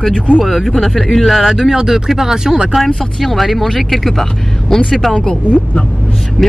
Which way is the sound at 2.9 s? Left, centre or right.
Centre.